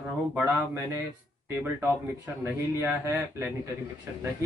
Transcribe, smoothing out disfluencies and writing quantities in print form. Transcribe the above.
रहा हूँ। बड़ा मैंने table top mixer नहीं लिया है, प्लेनेटरी मिक्सर नहीं।